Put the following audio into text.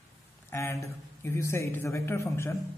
And if you say it is a vector function,